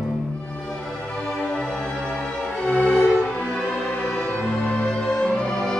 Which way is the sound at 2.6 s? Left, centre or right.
Centre.